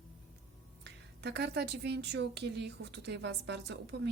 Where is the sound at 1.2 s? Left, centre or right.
Right.